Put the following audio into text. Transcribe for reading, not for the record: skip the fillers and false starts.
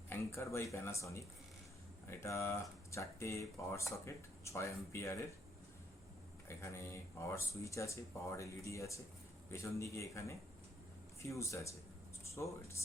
Anchor by Panasonic, এটা 4টে পাওয়ার socket, 6 অ্যাম্পিয়ারের। এখানে পাওয়ার সুইচ আছে, পাওয়ার এলইডি আছে, পেছন দিকে এখানে ফিউজ আছে। So it's